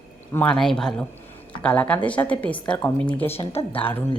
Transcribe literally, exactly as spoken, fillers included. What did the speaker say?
মানাই ভালো। কালাকাঁদের সাথে পেস্তার কম্বিনেশনটা দারুণ।